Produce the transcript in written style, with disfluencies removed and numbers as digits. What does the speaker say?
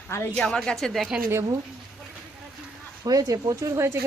আর এই যে আমার কাছে দেখেন লেবু হয়েছে, প্রচুর হয়েছে।